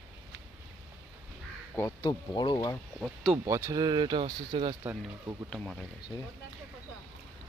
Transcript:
কত বড় আর কত বছরের এটা অশ্বত্থ গাছ, তার নেই কুকুরটা মারা গেছে রে।